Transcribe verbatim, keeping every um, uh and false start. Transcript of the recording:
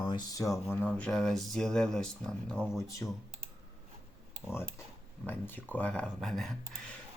Ось все, воно вже розділилось на нову цю. От, мантікора в мене.